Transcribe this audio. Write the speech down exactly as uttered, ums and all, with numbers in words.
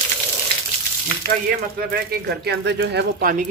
इसका ये मतलब है कि घर के अंदर जो है वो पानी की।